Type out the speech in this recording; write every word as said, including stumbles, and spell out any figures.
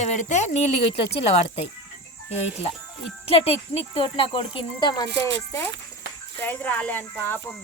పెడితే నీళ్ళు ఇట్లా వచ్చి ఇలా పడతాయి. ఇగో ఇట్లా ఇట్లా టెక్నిక్ తోటి నా కొడుకు ఇంత మంచిగా చేస్తే ప్రైజ్ రాలే అని పాపం.